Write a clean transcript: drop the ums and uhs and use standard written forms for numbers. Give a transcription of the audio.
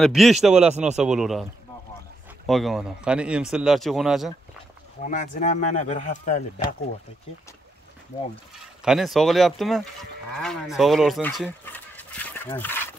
5 ta bolasini olsa bo'laveradi. Olgan odam. Qani emsinlarchi xonajin? Xonajin ham mana bir haftalik baquvvat aka. Mol. Qani sog'ilyaptimi? Ha, mana. Sog'ilaversinchi. Ha.